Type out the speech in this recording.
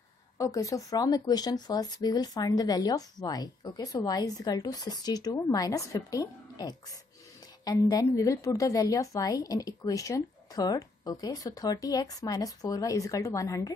Okay, so from equation first we will find the value of y. Okay, so y is equal to 62 minus 15x, and then we will put the value of y in equation third. Okay, so 30x minus 4y is equal to 100.